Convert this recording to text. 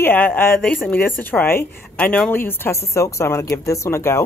Yeah, they sent me this to try. I normally use Tussa Silk, so I'm going to give this one a go.